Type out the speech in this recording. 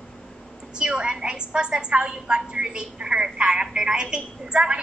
Thank you. And I suppose that's how you got to relate to her character. Now, I think Exactly.